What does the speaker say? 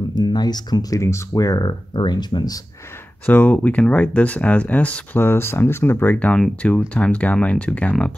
nice completing square arrangements. So we can write this as S plus, I'm just going to break down 2 times gamma into gamma.